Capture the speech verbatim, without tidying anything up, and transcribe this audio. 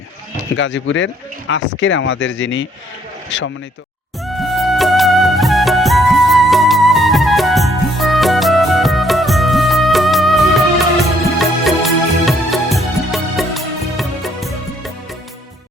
গাজীপুরের আজকের আমাদের যিনি সম্মানিত।